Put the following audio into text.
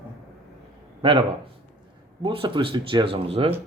Merhaba. Bu 03'lük cihazımızı